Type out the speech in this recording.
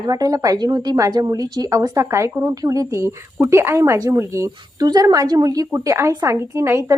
वाटायला पाहिजे नव्हती. माझ्या मुलीची अवस्था काय करून ठेवली ती? कुठे आहे माझी मुलगी? तू जर माझी मुलगी कुठे आहे सांगितली नाही तर.